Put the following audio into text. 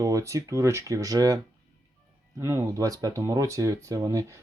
То ці турочки вже, ну, у 25-му році це вони.